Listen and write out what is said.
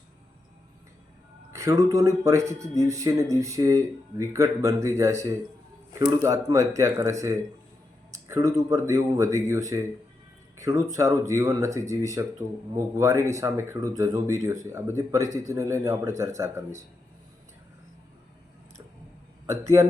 ખેડૂતોની પરિસ્થિતિ દિવસે ને દિવસે વિકટ બનતી જાય છે. ખેડૂત આત્મહત્યા કરે છે. ખેડૂત ઉપર દેવું વધી ગયું છે. ખેડૂત સારું જીવન નથી જીવી શકતો. મોંઘવારીની સામે ખેડૂત ઝઝૂમી રહ્યો છે. આ બધી પરિસ્થિતિને લઈને આપણે ચર્ચા કરવી છે. અત્યારની.